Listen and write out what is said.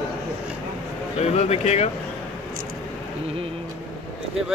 तो इधर देखिएगा। देखिए।